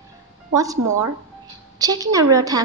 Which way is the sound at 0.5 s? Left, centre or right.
Centre.